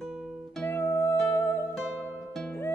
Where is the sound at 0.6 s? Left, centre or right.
Left.